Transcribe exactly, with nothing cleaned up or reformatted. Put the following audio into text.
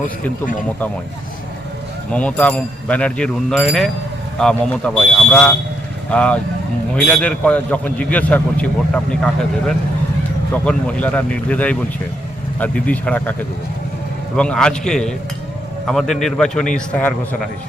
মানুষ কিন্তু মমতাময়, মমতা ব্যানার্জির উন্নয়নে আহ, মমতাময়। আমরা আহ, মহিলাদের ক- যখন জিজ্ঞাসা করছি ভোটটা আপনি কাকে দেবেন, তখন মহিলারা নির্দ্বিধায় বলছে আর দিদি ছাড়া কাকে দেবো। এবং আজকে আমাদের নির্বাচনী ইশতেহার ঘোষণা হয়েছে।